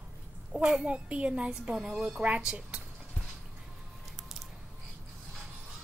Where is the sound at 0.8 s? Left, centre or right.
Right.